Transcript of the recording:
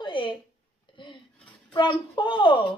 Eh. From who?